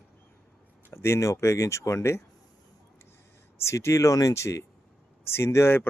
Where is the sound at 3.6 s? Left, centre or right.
Left.